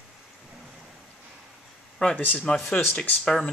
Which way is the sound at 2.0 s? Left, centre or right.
Centre.